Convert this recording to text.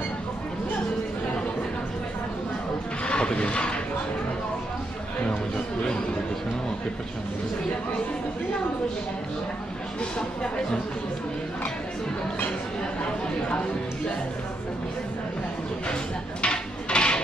Aspetta che andiamo a mangiare pure perché sennò che facciamo?